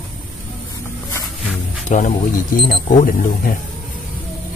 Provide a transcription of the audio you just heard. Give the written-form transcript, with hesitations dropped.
Cho nó một cái vị trí nào cố định luôn ha.